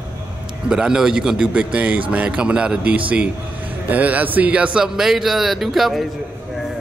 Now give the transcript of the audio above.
But I know you're gonna do big things, man, coming out of DC. I see you got something major, that new company. Major, man.